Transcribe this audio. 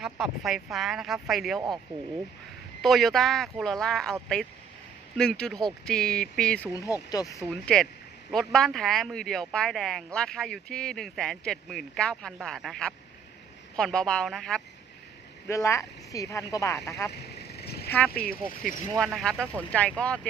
ครับปรับไฟฟ้านะครับ ไฟเลี้ยวออกหู Toyota Corolla Altis 1.6G ปี 06.07 รถบ้านแท้มือเดียวป้ายแดง ราคาอยู่ที่ 179,000 บาทนะครับ ผ่อนเบาๆนะครับ เดือนละ 4,000 กว่าบาทนะครับ 5 ปี 60 งวดนะครับ ถ้าสนใจก็เตรียม